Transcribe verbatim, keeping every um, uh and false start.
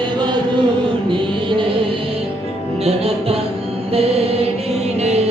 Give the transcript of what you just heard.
ದೇವರು ನೀನೇ, ನನ್ನ ತಂದೆ ನೀನೇ.